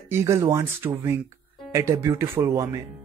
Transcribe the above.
Eagle wants to wink at a beautiful woman.